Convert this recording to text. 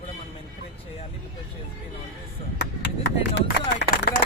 కూడా మనం ఎంకరేజ్ చేయాలి, because she has been always. And also I congratulate.